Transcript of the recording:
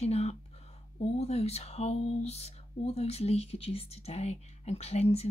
Up all those holes, all those leakages today and cleansing.